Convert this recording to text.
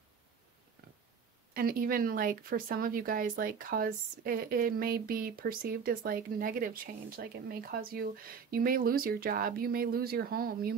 And even like for some of you guys, like cause it may be perceived as like negative change. Like it may cause you may lose your job, you may lose your home, you